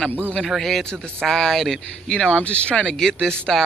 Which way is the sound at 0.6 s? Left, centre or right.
Centre.